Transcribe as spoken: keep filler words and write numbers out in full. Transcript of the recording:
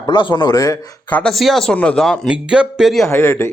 அப்படிலாம் சொன்னவர் கடைசியாக சொன்னது தான் மிகப்பெரிய ஹைலைட்டு.